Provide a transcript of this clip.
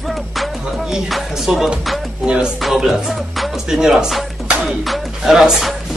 И особо не расслабляться. Последний раз. И раз.